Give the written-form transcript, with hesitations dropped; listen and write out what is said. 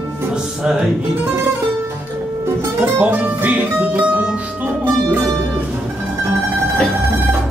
Aceito o convite do costume.